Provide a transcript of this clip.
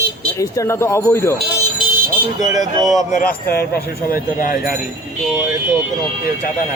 এই স্ট্যান্ডটা তো অবৈধ। অবৈধ, এটা তো আপনার রাস্তার পাশে সবাই তো রায় গাড়ি, কিন্তু এ তো কোনো কেউ চাঁদা না।